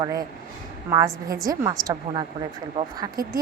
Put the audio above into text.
পরে মাছ ভেজে মাছটা ভুনা করে ফেলবো। ফাঁকি দিয়ে।